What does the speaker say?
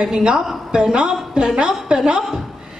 Climbing up and up and up and up.